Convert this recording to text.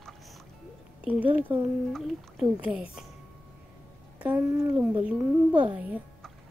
Tinggal ikan itu guys. Kan lumba-lumba ya.